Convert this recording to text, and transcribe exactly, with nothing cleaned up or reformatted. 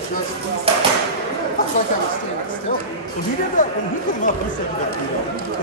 Just, it's like I was standing still. So he did that when he came up. He said that, you know, he